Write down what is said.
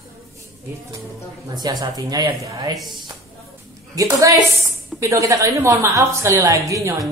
Gitu. Mensiasatinya ya guys. Gitu guys. Video kita kali ini mohon maaf sekali lagi Nyonya.